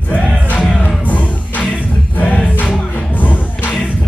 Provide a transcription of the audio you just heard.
Best? Who is the best? Who is the